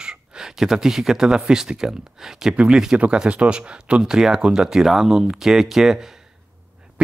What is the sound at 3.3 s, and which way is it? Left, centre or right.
Speech, right.